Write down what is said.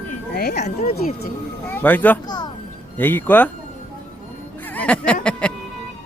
에이, 안 떨어지겠지. 맛있어? 애기 거야? 맛있어?